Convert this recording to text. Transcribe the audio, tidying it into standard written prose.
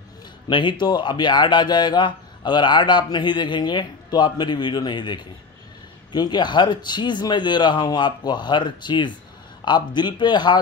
नहीं तो अभी ऐड आ जाएगा। अगर ऐड आप नहीं देखेंगे तो आप मेरी वीडियो नहीं देखेंगे, क्योंकि हर चीज़ मैं दे रहा हूँ आपको, हर चीज़। आप दिल पे हाथ।